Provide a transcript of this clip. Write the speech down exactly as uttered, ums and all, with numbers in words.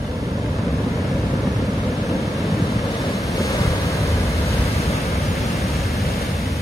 (no speech)